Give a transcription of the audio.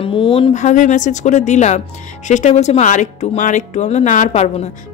এমনভাবে মেসেজ করে দিলাম, শেষটায় বলছে মা আরেকটু, মা আরেকটু। আমরা না আর পারবো না।